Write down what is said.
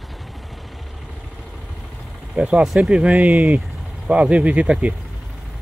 O pessoal sempre vem fazer visita aqui.